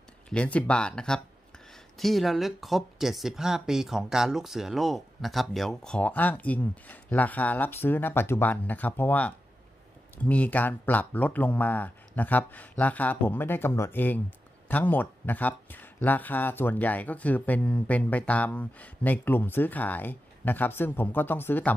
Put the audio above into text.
เหรียญ10 บาทนะครับ ที่ระลึกครบ 75 ปีของการลูกเสือโลกนะครับ เดี๋ยวขออ้างอิงราคารับซื้อณปัจจุบันนะครับ เพราะว่า มีการปรับลดลงมานะครับ ราคาผมไม่ได้กำหนดเองทั้งหมดนะครับ ราคาส่วนใหญ่ก็คือเป็นไปตามในกลุ่มซื้อขายนะครับ ซึ่งผมก็ต้องซื้อต่ำ